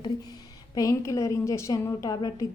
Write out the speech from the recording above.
Pain killer injection, tablet.